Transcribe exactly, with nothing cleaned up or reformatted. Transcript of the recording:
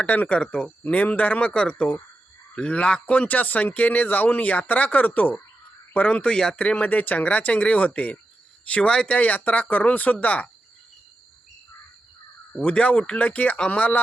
पठण करतो, नेमधर्म करतो, लाखोंच्या संख्येने जाऊन यात्रा करतो, परंतु यात्रेमध्ये चंगराचंगरी होते. शिवाय त्या यात्रा करूनसुद्धा उद्या उठलं की आम्हाला.